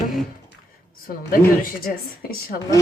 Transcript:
Sunumda görüşeceğiz inşallah.